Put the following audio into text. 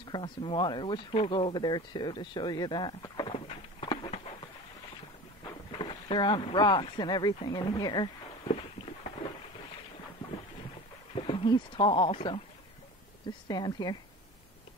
Crossing water, which we'll go over there too to show you that. They're on rocks and everything in here. He's tall, so just stand here.